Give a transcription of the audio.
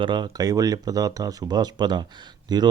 కైవల్య ప్రదాత శుభాస్పద.